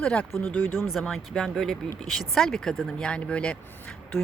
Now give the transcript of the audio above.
Olarak bunu duyduğum zaman ki ben böyle bir işitsel bir kadınım, yani böyle.